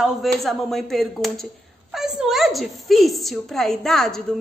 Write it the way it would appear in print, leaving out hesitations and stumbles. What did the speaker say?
Talvez a mamãe pergunte, mas não é difícil para a idade do